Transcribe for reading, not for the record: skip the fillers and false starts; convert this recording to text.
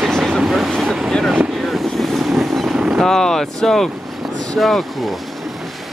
She's a beginner skier. Oh, it's so, so cool.